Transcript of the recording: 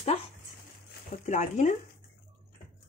تحت، حط العجينة.